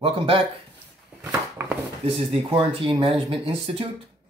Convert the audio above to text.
Welcome back. This is the Quarantine Management Institute.